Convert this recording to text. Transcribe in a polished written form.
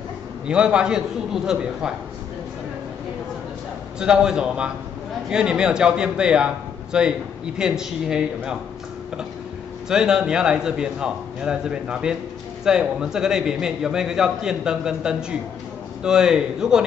你会发现速度特别快，知道为什么吗？因为你没有交电费啊，所以一片漆黑，有没有？所以呢，你要来这边哈，你要来这边哪边？在我们这个类别里面有没有一个叫电灯跟灯具？对，如果你。